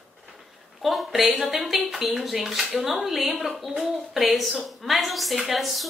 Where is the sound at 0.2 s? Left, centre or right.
Centre.